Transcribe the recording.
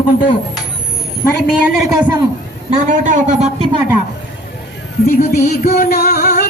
మరి మీ అందరి కోసం నా నోట ఒక భక్తి పాట. దిగు దిగు నా.